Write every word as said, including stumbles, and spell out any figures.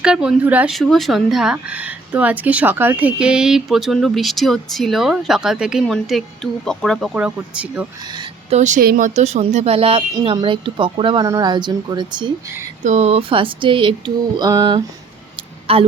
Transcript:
নমস্কার বন্ধুরা, শুভ সন্ধ্যা। তো আজকে সকাল থেকেই প্রচণ্ড বৃষ্টি হচ্ছিল, সকাল থেকেই মনটা একটু পকোড়া পকোড়া করছিল। তো সেই মতো সন্ধেবেলা আমরা একটু পকোড়া বানানোর আয়োজন করেছি। তো ফার্স্টেই একটু আলু।